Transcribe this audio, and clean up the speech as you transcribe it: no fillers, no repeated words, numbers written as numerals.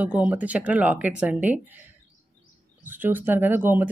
గోమతి చక్ర లాకెట్స్ అండి. చూస్తున్నారు కదా, గోమతి.